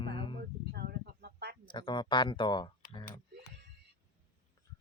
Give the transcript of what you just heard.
เอามือกินข้าวแล้วก็มาปั้น แล้วก็มาปั้นต่อนะครับ